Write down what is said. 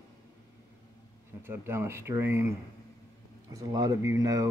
Since I've done a stream, as a lot of you know,